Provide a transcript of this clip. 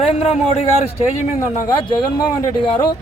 నరేంద్ర మోడీ గారు స్టేజ్ మీద ఉండగా జగన్మోహన్ రెడ్డి గారు.